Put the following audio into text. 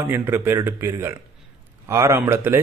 என்று பெயரெடுப்பீர்கள். ஆறாம் இடத்திலே.